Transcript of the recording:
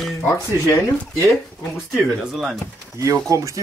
Oxigênio e combustível. Gasolina. E o combustível.